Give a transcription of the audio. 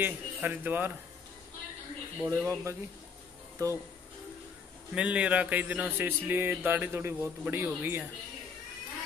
हरिद्वार भोले बाबा की तो मिल नहीं रहा कई दिनों से, इसलिए दाढ़ी थोड़ी बहुत बड़ी हो गई है।